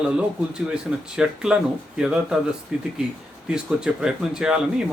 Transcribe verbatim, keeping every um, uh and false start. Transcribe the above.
కూల్చివేసిన చెట్లను యథాతథ స్థితికి తీసుకొచ్చే ప్రయత్నం చేయాలని.